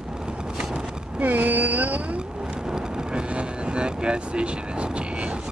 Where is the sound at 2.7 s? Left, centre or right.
Right.